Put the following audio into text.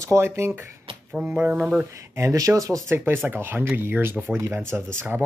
Call, I think, from what I remember. And the show is supposed to take place like 100 years before the events of the Skybar.